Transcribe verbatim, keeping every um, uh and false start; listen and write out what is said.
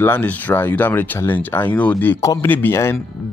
Land is dry, you don't have any challenge, and you know the company behind.